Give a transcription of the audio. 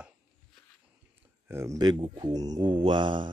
Mbegu kuungua.